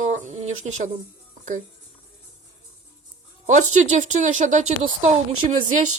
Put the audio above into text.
Już nie siadam. Okej. Chodźcie, dziewczyny, siadajcie do stołu, musimy zjeść.